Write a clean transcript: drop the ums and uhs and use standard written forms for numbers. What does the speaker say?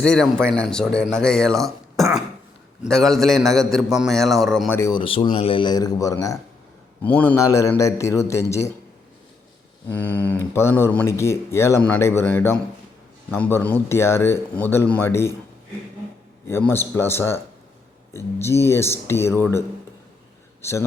ஸ்ரீராம் ஃபைனான்ஸோடைய நகை ஏலம். இந்த காலத்துலேயே நகை திருப்பாமல் ஏலம் வர்ற மாதிரி ஒரு சூழ்நிலையில் இருக்குது பாருங்கள். 3/4/2025 11 மணிக்கு ஏலம் நடைபெறும் இடம் நம்பர் 106, முதல் மாடி, MS plaza, GST road,.